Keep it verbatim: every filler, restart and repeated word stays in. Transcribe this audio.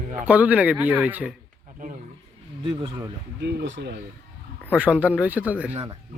কতদিন আগে বিয়ে হয়েছে? দুই বছর হলো। দুই বছর আগে। কোনো সন্তান রয়েছে তাদের? না না।